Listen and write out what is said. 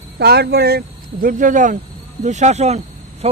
তারপরে দুর্যোধন, দুঃশাসন।